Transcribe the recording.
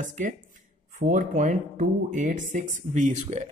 के 4.286 v square.